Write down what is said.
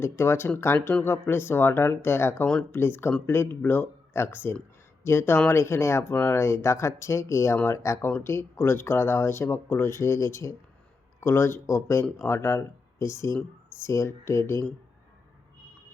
দেখতে পাচ্ছেন, continue place order the account, please complete below action. যেহেতু আমার এখানে আপনার দেখাচ্ছে কি আমার অ্যাকাউন্টটি ক্লোজ করা দেওয়া হয়েছে বা ক্লোজ হয়ে গেছে। Close, open order, pricing, sell, trading.